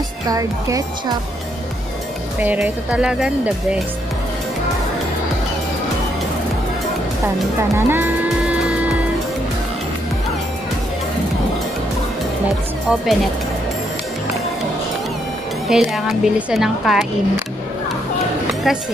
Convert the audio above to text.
Mustard, ketchup. Pero ito talagang the best. Tan-tanana! Let's open it. Kailangan bilisan ng kain. Kasi